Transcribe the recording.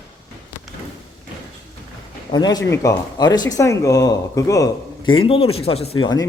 안녕하십니까. 아래 식사인 거 그거 개인 돈으로 식사하셨어요? 아니면?